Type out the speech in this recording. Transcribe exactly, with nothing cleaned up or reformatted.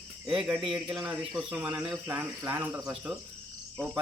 ఏ గడ్డి ఏడికెళ్ళినా తీసుకొస్తాం అని అనేది ప్లాన్ ప్లాన్ ఉంటుంది ఫస్ట్. ఓ.